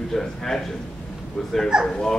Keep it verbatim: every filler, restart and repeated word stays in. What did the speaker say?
John Patchen was there the